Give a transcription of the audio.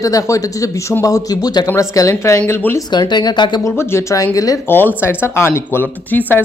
এটা দেখো, এটা হচ্ছে যে বিষমবাহু ত্রিভুজ, যাকে আমরা স্ক্যালেন ট্রায়াঙ্গেল বলি। স্ক্যালেন ট্রায়াঙ্গেল কাকে বলবো? যে ট্রায়াঙ্গেলের all sides are unequal, অর্থাৎ থ্রি সাইডস।